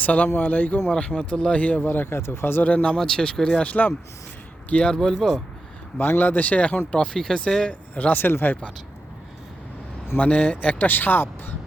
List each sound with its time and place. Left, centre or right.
0.0 s speech: left
0.9 s speech: left
1.8 s speech: left
3.0 s speech: centre
3.6 s speech: left
4.9 s speech: centre
6.0 s speech: left
6.2 s speech: left
6.9 s speech: left
7.7 s speech: left
8.1 s speech: left
10.2 s speech: left
10.8 s speech: left